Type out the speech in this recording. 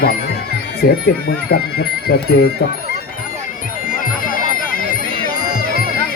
หวังเสือเก่งเมืองกันครับจะเจอกับ